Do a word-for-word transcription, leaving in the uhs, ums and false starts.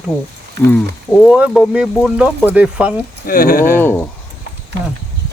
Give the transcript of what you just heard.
ถูก อืม โอ้ยบ่มีบุญเนาะบ่ได้ฟัง โอ้